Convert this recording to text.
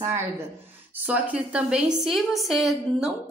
Sarda. Só que também, se você não